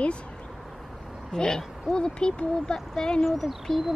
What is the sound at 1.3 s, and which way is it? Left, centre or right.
Speech, left.